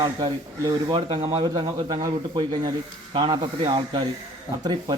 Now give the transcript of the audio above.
ആൾക്കാർ അല്ലെ, ഒരുപാട് തങ്ങന്മാർ ഒരു തങ്ങളെ വീട്ടിൽ പോയി കഴിഞ്ഞാൽ കാണാത്ത അത്രയും ആൾക്കാർ, അത്രയും.